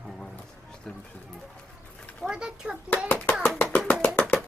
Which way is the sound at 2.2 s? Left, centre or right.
Centre.